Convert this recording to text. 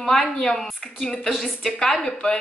Вниманием, с какими-то жестяками,